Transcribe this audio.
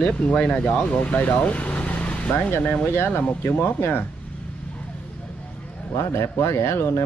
Clip mình quay nè, vỏ ruột đầy đủ. Bán cho anh em với giá là 1,1 triệu nha. Quá đẹp quá rẻ luôn em.